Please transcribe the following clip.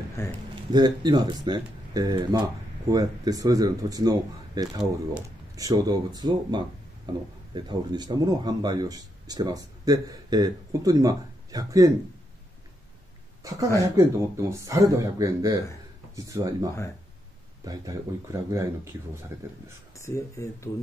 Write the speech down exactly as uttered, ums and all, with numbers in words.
はい。で、今ですね、えー、まあ、こうやってそれぞれの土地の、えー、タオルを、希少動物を、まあ、あの、タオルにしたものを販売をし、してます。で、えー、本当にまあ、ひゃくえん、たかがひゃくえんと思っても、されどひゃくえんで、はい、実は今、はい、大体おいくらぐらいの寄付をされてるんですか？えーと、